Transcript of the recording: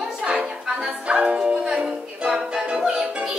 Бажання, а на згадку подарунки вам дарує.